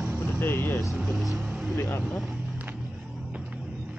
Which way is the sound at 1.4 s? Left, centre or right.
Centre.